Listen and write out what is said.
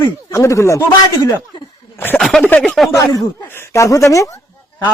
আমি তো খুললাম। তোর বাইরে খুললাম। কার ফুট আমি?